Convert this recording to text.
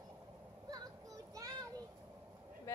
Daddy.